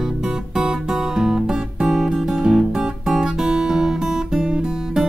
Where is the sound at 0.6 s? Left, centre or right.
Centre.